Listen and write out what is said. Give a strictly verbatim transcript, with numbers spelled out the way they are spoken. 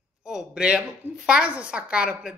Ô, Breno, não faz essa cara pra mim.